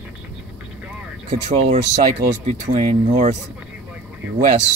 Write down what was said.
Controller cycles between north west.